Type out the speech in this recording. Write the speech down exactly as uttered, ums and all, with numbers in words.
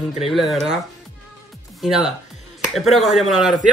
Increíble, de verdad. Y nada, espero que os haya molado la reacción.